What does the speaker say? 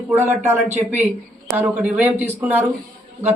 కూడగట్టాలని చెప్పి తాను ఒక నిర్ణయం తీసుకున్నారు.